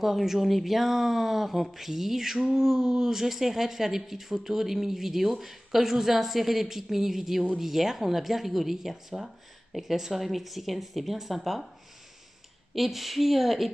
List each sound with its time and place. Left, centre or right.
0.0 s speech: centre
9.1 s speech: centre
9.7 s speech: centre
12.7 s speech: centre